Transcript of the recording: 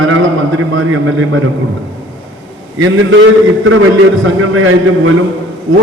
ധാരാളം മന്ത്രിമാരും MLA-മാരൊക്കെ ഉണ്ട്. എന്നിട്ട് ഇത്ര വലിയൊരു സംഘടനയായിട്ട് പോലും.